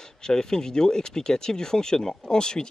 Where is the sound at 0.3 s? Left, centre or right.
Left.